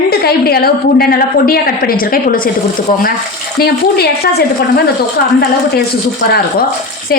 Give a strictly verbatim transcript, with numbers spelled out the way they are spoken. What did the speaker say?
ரெண்டு கைப்பிடி அளவு பூண்டை நல்லா பொடியாக கட் பண்ணி வச்சிருக்கேன். இப்போ சேர்த்து கொடுத்துக்கோங்க. நீங்கள் பூண்டு எக்ஸ்ட்ரா சேர்த்து பண்ணும்போது இந்த தொக்கு அந்த அளவுக்கு டேஸ்ட்டு சூப்பராக இருக்கும். சரி.